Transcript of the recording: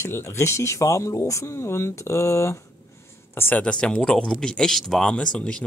Richtig warm laufen und dass der Motor auch wirklich echt warm ist und nicht nur